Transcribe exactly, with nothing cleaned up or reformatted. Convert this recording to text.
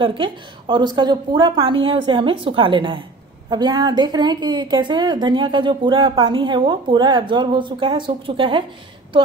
करके और उसका जो पूरा पानी है उसे हमें सुखा लेना है। अब यहाँ देख रहे हैं कि कैसे धनिया का जो पूरा पानी है वो पूरा एब्जॉर्ब हो चुका है, सूख चुका है। तो।